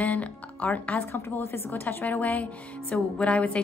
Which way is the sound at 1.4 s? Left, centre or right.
Left.